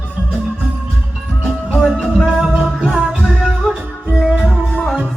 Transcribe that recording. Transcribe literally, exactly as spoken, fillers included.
คนเมาขับรถแล้วหมด